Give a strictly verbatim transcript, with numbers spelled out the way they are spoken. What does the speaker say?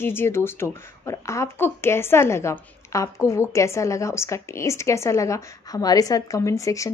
कीजिए दोस्तों। और आपको कैसा लगा, आपको वो कैसा लगा, उसका टेस्ट कैसा लगा, हमारे साथ कमेंट सेक्शन।